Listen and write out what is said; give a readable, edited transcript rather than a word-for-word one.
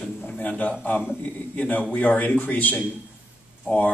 Amanda. You know, we are increasing our